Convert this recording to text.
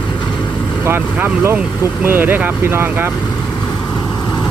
ก่อนค่ำลงทุกมือได้ครับพี่น้องครับ